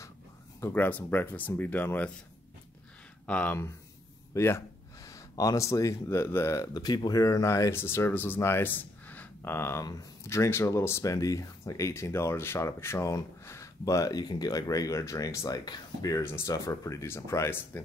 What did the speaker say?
Go grab some breakfast and be done with. But yeah, honestly, the people here are nice. The service was nice. Drinks are a little spendy, like $18 a shot of Patron, but you can get like regular drinks like beers and stuff for a pretty decent price. I think.